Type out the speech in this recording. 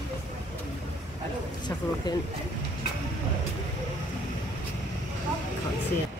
Let's have a look in. Can't see it.